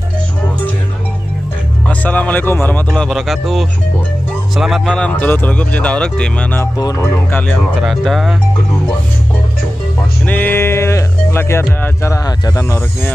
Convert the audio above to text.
Assalamualaikum warahmatullahi wabarakatuh. Selamat malam dulur-dulurku pecinta horeg dimanapun kalian berada. Ini lagi ada acara hajatan horegnya.